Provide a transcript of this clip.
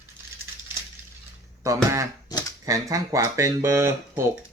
ต่อมาแขนข้างขวาเป็นเบอร์ 6